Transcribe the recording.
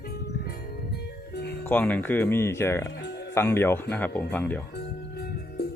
คลองหนึ่งคือมีแค่ฝั่งเดียวนะครับผมฝั่งเดียว